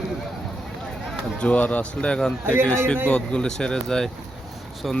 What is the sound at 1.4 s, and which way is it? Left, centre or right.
A man's voice, left.